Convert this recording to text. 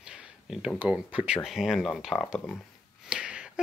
You don't go and put your hand on top of them.